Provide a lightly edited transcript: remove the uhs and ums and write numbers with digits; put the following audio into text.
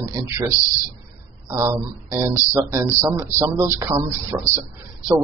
Interests, and some of those come from. So.